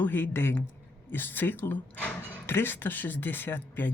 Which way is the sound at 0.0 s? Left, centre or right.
Left.